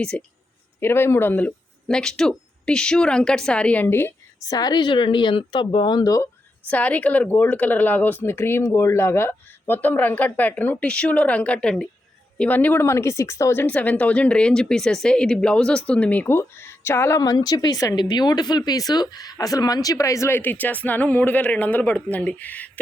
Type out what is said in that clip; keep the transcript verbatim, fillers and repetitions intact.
పీసే ఇరవై మూడు వందలు. నెక్స్ట్ టిష్యూ రంకట్ శారీ అండి. శారీ చూడండి ఎంత బాగుందో. శారీ colour gold colour లాగా వస్తుంది, క్రీమ్ గోల్డ్ లాగా. మొత్తం రంకట్ ప్యాటర్న్, టిష్యూలో రంకట్ అండి. ఇవన్నీ కూడా మనకి six thousand seven thousand range పీసెసే. ఇది బ్లౌజ్ వస్తుంది మీకు. చాలా మంచి పీస్ అండి, బ్యూటిఫుల్ పీసు. అసలు మంచి ప్రైస్లో అయితే ఇచ్చేస్తున్నాను. మూడు వేల రెండు వందలు పడుతుందండి.